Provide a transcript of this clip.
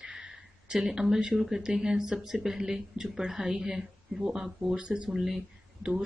चलें अमल शुरू करते हैं। सबसे पहले जो पढ़ाई है वो आप गौर से सुन लें। दो।